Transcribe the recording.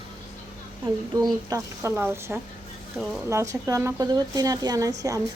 একদম টাটকা লাল শাক। তো লাল শাক রান্না করে দেবো। 3 আটি আনাইছি আমি।